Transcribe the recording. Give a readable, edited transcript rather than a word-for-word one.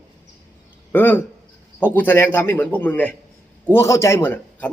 เออเพราะกูแสดงทำไม่เหมือนพวกมึงไงกูก็เข้าใจหมดอ่ะ